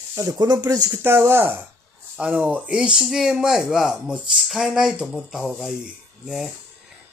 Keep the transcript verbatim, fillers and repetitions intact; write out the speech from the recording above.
あと、このプロジェクターは、あの、エイチディーエムアイはもう使えないと思った方がいい。ね。